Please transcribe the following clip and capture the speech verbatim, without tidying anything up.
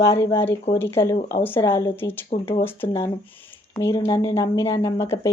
వారి వారి కోరికలు అవసరాలు తీర్చుకుంటూ వస్తున్నాను. మీరు నన్ను నమ్మినా నమ్మకపోయినా.